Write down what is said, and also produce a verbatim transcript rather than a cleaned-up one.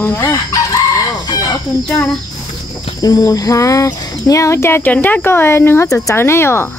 Mù la nhau cha chuẩn ra coi nương hết từ này rồi.